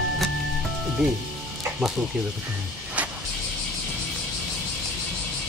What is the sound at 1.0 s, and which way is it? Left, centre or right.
Speech, centre.